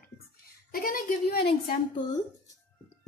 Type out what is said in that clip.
I'm gonna give you an example.